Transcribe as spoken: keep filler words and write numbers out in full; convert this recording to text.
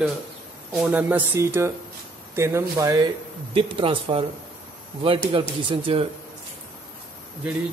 On M S sheet تن M by dip transfer vertical position چ جیہڑی۔